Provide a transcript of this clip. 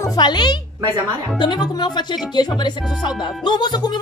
Não falei? Mas é amarelo. Também vou comer uma fatia de queijo pra parecer que eu sou saudável. No almoço eu comi